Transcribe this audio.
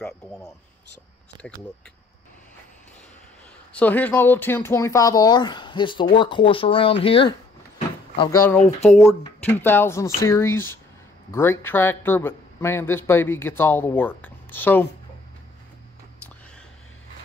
Got going on. So let's take a look. So here's my little 1025R. It's the workhorse around here. I've got an old Ford 2000 series. Great tractor, but man, this baby gets all the work. So